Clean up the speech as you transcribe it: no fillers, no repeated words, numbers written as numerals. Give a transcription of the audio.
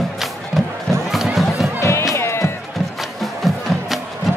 Et